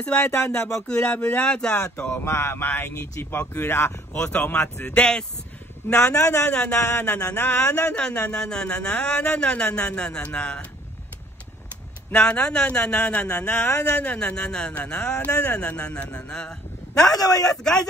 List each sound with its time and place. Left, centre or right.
0.0 s speech: centre
2.0 s speech: left
4.1 s speech: left
5.9 s a man's voice: left
6.5 s speech: centre
7.3 s speech: left
12.1 s speech: centre
17.1 s a man's voice: left